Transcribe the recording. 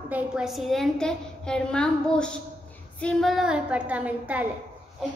Del presidente Germán Busch. Símbolos departamentales.